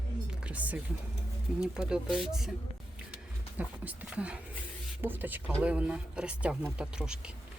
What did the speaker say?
Красиво. Мені подобається. Так, ось така кофточка, але вона розтягнута трошки.